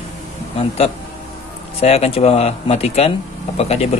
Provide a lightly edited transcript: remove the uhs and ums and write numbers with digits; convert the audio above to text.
Mantap. Saya akan coba matikan apakah dia.